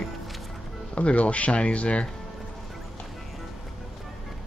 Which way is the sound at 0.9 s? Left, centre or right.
Left.